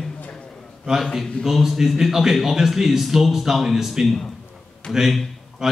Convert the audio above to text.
Right, it goes, okay, obviously it slows down in the spin, okay?